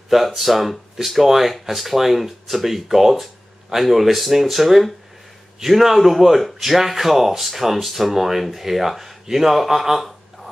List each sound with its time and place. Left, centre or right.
0.1 s speech: centre